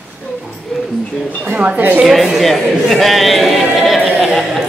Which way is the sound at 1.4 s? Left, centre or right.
Right.